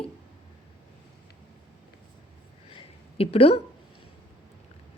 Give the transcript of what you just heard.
ఇప్పుడు.